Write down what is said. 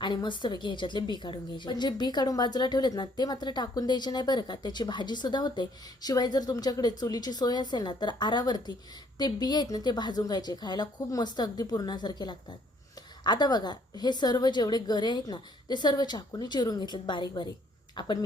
आणि मस्तपैकी ह्याच्यातले बी काढून घ्यायचे. म्हणजे बी काढून बाजूला ठेवलेत ना, ते मात्र टाकून द्यायचे नाही बरं का, त्याची भाजीसुद्धा होते. शिवाय जर तुमच्याकडे चुलीची सोय असेल ना, तर आरावरती ते बी आहेत ना, ते भाजून खायचे. खायला खूप मस्त अगदी पुरणासारखे लागतात. आता बघा, हे सर्व जेवढे गरे आहेत ना, ते सर्व चाकूने चिरून घेतलेत बारीक बारीक. आपण.